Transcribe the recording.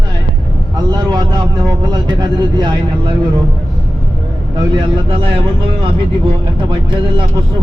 আল্লাহর ওয়াদা, আপনি হক হালাল টেকা দিয়ে যদি আইন আল্লাহর ঘরো, তাহলে আল্লাহ তাআলা এমন ভাবে মাফি দিব, একটা বাচ্চা যেলা কষ্ট।